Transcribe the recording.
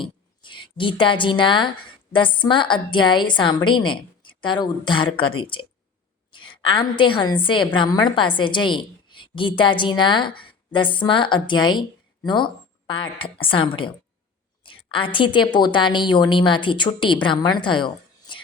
ગીતાજીના 10મા અધ્યાય સાંભળીને તારો ઉદ્ધાર કરે છે. આમ તે હંસે બ્રાહ્મણ પાસે જઈ ગીતાજીના 10મા અધ્યાયનો પાઠ સાંભળ્યો. આથી તે પોતાની યોનિમાંથી છૂટી બ્રાહ્મણ થયો.